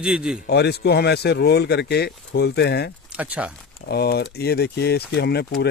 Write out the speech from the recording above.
जी जी। और इसको हम ऐसे रोल करके खोलते हैं। अच्छा। और ये देखिए, इसकी हमने पूरे।